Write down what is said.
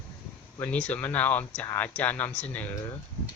วันนี้สวนมะนาวออมจ๋าจะนำเสนอ